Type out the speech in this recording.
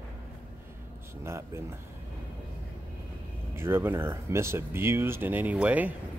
It's not been driven or misabused in any way.